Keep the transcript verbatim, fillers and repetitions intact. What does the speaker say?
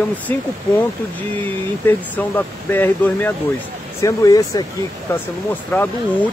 Temos cinco pontos de interdição da B R duzentos e sessenta e dois, sendo esse aqui que está sendo mostrado o último.